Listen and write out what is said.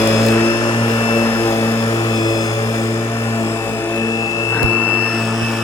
(no speech)